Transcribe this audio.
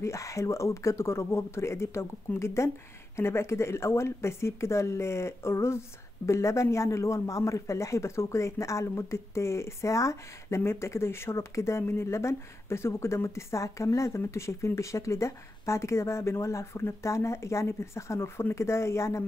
طريقه حلوة قوي بجد، جربوها بالطريقة دي بتعجبكم جدا. هنا بقى كده الأول بسيب كده الرز باللبن، يعني اللي هو المعمر الفلاحي، بسيبه كده يتنقع لمدة ساعة. لما يبدا كده يشرب كده من اللبن بسيبه كده مده ساعة كاملة زي ما أنتم شايفين بالشكل ده. بعد كده بقى بنولع الفرن بتاعنا، يعني بنسخن الفرن كده يعني.